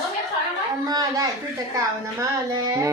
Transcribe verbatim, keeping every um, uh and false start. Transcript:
มันมาได้คือแต่เก่านะมาแล้ว